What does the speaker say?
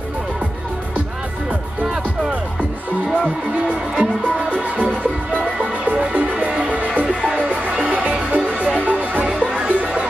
Faster, faster! This is what we do at Festival.